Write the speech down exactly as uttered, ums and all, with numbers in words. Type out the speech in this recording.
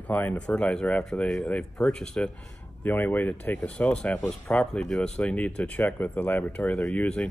Applying the fertilizer after they, they've purchased it, the only way to take a soil sample is properly do it, so they need to check with the laboratory they're using.